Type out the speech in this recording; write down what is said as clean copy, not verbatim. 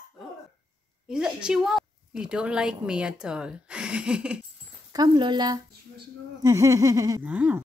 Is that Chihuahua? You don't like me at all. Come, Lola. Now.